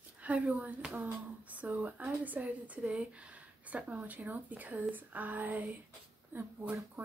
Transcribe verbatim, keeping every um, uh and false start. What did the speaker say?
Hi everyone, um, so I decided today to start my own channel because I am bored of